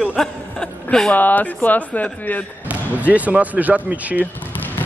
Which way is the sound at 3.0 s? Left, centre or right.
Centre.